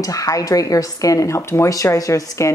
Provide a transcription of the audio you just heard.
To hydrate your skin and help to moisturize your skin.